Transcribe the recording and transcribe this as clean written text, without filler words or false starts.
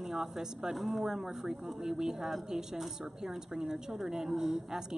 The office, but more and more frequently we have patients or parents bringing their children in asking.